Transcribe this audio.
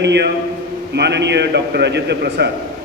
माननीय डॉक्टर राजेंद्र प्रसाद.